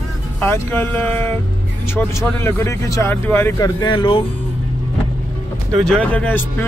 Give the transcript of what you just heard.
आजकल छोटी छोटी लकड़ी की चार दीवारी करते हैं लोग, तो जगह जगह स्पीड।